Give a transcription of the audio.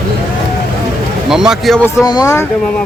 মামা, কি অবস্থা মামা? মামা।